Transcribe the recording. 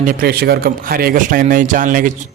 പ്രേക്ഷകർക്കും ഹരേ കൃഷ്ണ എന്ന ഈ ചാനലിലേക്ക്.